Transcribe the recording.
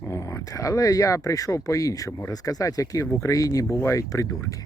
От. Але я прийшов по-іншому розказати, які в Україні бувають придурки.